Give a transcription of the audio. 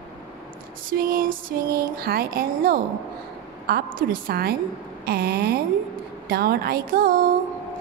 Swinging, swinging high and low, up to the sun and down I go.